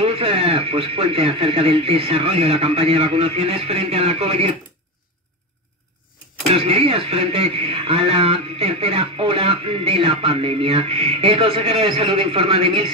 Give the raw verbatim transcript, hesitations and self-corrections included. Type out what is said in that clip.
Pues cuente acerca del desarrollo de la campaña de vacunaciones frente a la COVID. Las medidas frente a la tercera ola de la pandemia. El consejero de Salud informa de mil.